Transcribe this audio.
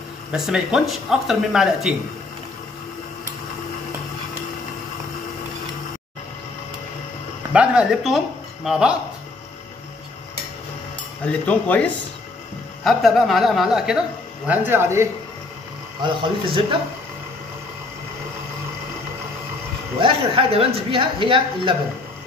بس ما يكونش أكتر من معلقتين. بعد ما قلبتهم مع بعض، قلبتهم كويس، هبدأ بقى معلقه معلقه كده وهنزل على إيه؟ على خليط الزبدة. واخر حاجة بنزل بيها هي اللبن.